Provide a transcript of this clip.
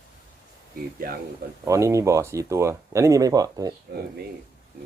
กรีดยางก่อน อ๋อนี่มีบ่อสี่ตัว อันนี้มีไหมพ่อตัวนี้ เออมี